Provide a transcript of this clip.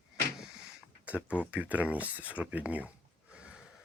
Це по півтора місяця, 45 днів.